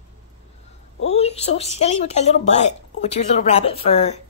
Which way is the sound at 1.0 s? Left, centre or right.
Left.